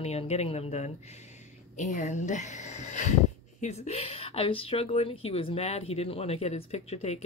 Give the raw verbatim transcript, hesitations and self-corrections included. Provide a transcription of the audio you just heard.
On getting them done. And he's, I was struggling. He was mad. He didn't want to get his picture taken.